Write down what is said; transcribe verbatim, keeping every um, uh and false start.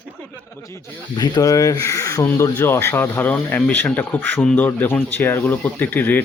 ভিতরের সৌন্দর্য অসাধারণ, অ্যাম্বিশনটা খুব সুন্দর। দেখুন, চেয়ারগুলো প্রত্যেকটি রেড।